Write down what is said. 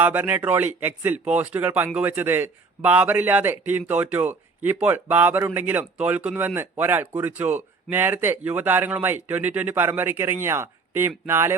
ബാബറിനെ trolley എക്സിൽ പോസ്റ്റുകൾ പങ്കുവച്ചത്. ബാബറില്ലാതെ ടീം തോറ്റു, ഇപ്പോൾ ബാബറുണ്ടെങ്കിലും തോൽക്കുന്നുവെന്ന് ഒരാൾ കുറിച്ചു. നേരത്തെ യുവതാരങ്ങളുമായി 2020 പരമ്പരയ്ക്കിറങ്ങിയ ടീം 4.